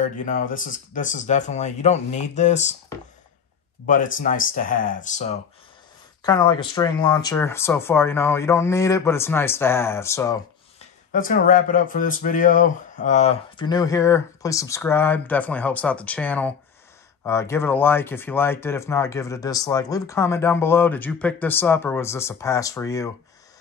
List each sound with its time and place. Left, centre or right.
0.0 s speech: centre
11.1 s speech: centre